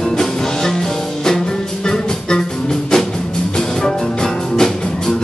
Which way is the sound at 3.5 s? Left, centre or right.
Centre.